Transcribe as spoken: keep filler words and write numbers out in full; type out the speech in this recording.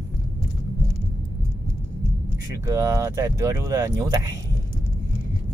是个在德州的牛仔。